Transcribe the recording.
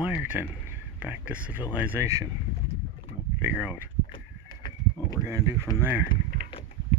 Meyerton, back to civilization. We'll figure out what we're going to do from there.